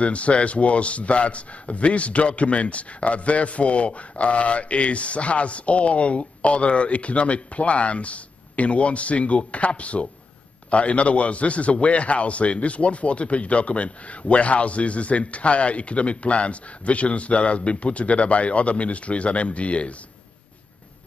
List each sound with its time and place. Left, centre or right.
0.0 s a man's voice: left